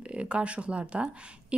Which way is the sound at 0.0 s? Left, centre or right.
Right.